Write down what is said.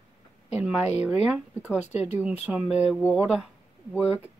in my area because they're doing some water work.